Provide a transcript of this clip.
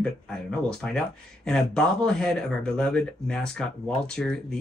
But I don't know. We'll find out. And a bobblehead of our beloved mascot, Walter the